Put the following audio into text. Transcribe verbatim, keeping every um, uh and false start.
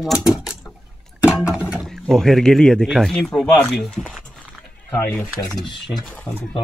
O herghelie de cai. E improbabil caii ăștia zis, știi? Pentru că